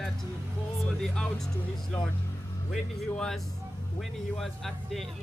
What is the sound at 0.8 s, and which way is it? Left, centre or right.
Music, centre.